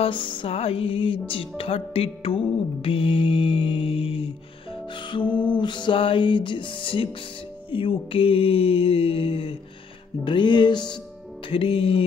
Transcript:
Size 32B, shoe size 6 UK, dress 3।